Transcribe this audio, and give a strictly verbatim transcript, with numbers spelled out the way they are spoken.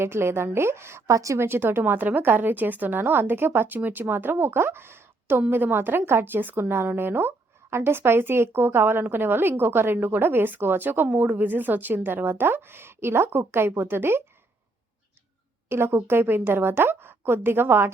లేదండి, పచ్చిమిర్చితోటి మాత్రమే కర్రీ చేస్తున్నాను. అందుకే పచ్చిమిర్చి మాత్రం ఒక తొమ్మిది మాత్రం కట్ చేసుకున్నాను నేను. అంటే స్పైసీ ఎక్కువ కావాలనుకునే వాళ్ళు ఇంకొక రెండు కూడా వేసుకోవచ్చు. ఒక మూడు విజిల్స్ వచ్చిన తర్వాత ఇలా కుక్ అయిపోతుంది. ఇలా కుక్ అయిపోయిన తర్వాత కొద్దిగా వాటర్.